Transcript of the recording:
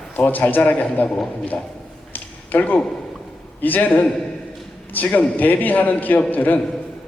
더 잘 자라게 한다고 합니다. 결국 이제는 지금 대비하는 기업들은